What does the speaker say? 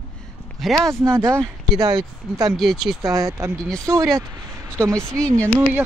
Грязно, да, кидают там, где чисто, там, где не сорят, что мы свиньи. Ну, я